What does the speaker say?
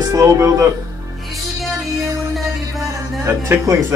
Slow build up. That tickling.